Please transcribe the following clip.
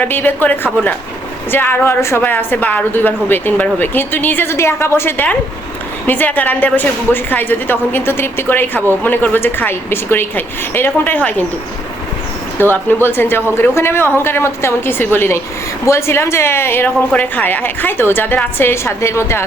বিবেক করে খাবো না যে আরও আরও সবাই আছে বা আরও দুইবার হবে তিনবার হবে, কিন্তু নিজে যদি একা বসে দেন, নিজে একা রান্ধে বসে বসে খাই যদি, তখন কিন্তু তৃপ্তি করেই খাবো, মনে করবো যে খাই, বেশি করেই খাই, এরকমটাই হয় কিন্তু। তো আপনি বলছেন যে অহংকারী, ওখানে আমি অহংকারের মতো তেমন কিছুই বলি নাই, বলছিলাম যে এরকম করে খায়, খাই তো যাদের আছে সাধ্যের মধ্যে।